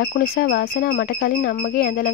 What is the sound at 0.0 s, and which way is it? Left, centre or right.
Speech, left.